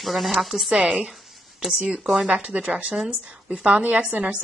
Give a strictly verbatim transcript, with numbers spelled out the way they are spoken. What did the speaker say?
We're gonna have to say, just you going back to the directions, we found the x-intercept.